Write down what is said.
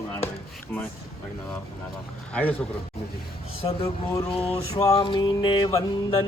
આવ્યો છોકરો નજીક. સદગુરુ સ્વામીને વંદન.